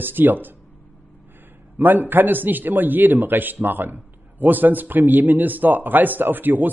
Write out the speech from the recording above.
Investiert. Man kann es nicht immer jedem recht machen. Russlands Premierminister reiste auf die